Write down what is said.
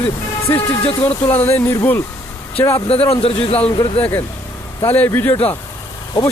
সৃষ্টির যেহেতু কোনো তুলনা নেই, নির্ভুল, সেটা আপনাদের অন্তরে যদি লালন করে থাকেন, তাহলে এই ভিডিওটা।